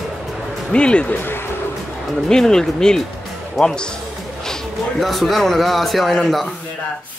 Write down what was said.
Meal இது, அந்த மீனுங்களுக்கு meal worms. இதான் சுதன் உனக்காக ஆசையாக வாங்கிட்டு வந்தான்.